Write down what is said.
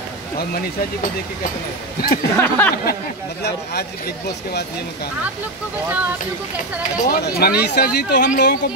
और मनीषा जी को देख के कैसा लगा? मतलब आज बिग बॉस के बाद ये मकान। आप लोग को बताओ, आप लोग को कैसा लगा? मनीषा जी तो हम लोगों को।